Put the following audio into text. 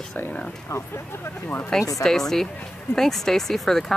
So you know. Oh, you want to Thanks, Stacy. Thanks, Stacy, for the